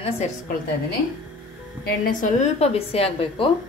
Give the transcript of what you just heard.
ಸೇರಿಸ್ಕೊಳ್ತಾ ಇದ್ದೀನಿ. ಎಣ್ಣೆ ಸ್ವಲ್ಪ ಬಿಸಿ ಆಗಬೇಕು.